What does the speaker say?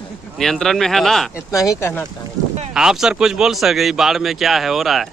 नियंत्रण में है ना, इतना ही कहना चाहेंगे। आप सर कुछ बोल सके बाढ़ में क्या है हो रहा है?